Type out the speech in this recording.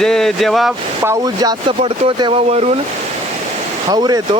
जेव्हा पाऊस जास्त पडतो तेव्हा वरून हौर येतो.